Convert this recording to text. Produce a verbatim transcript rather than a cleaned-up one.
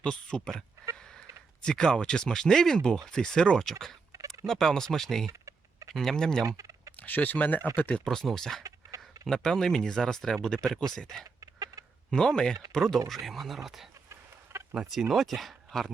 Супер. Цікаво, чи смачний він був, цей сирочок? Напевно, смачний. Ням-ням-ням. Щось у мене апетит проснувся. Напевно, і мені зараз треба буде перекусити. Ну, а ми продовжуємо, народ. На цій ноті гарний.